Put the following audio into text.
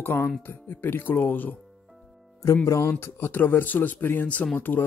Soffocante e pericoloso. Rembrandt, attraverso l'esperienza matura.